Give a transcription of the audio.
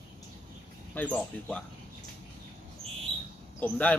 ไม่บอกดีกว่า ผมได้